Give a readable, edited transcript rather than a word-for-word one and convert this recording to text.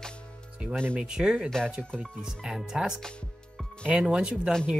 So you want to make sure that you click this end task. And once you've done here,